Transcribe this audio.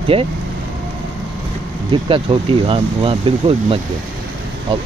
से दिक्कत होती है, वहाँ बिल्कुल मत जाओ। और।